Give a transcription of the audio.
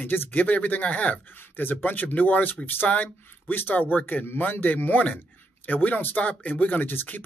And just give it everything I have. There's a bunch of new artists we've signed. We start working Monday morning, and we don't stop, and we're going to just keep